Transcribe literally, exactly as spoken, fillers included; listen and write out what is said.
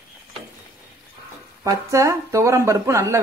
பச்சை துவரம் பருப்பு நல்லா.